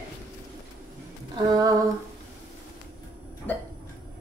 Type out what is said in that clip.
네.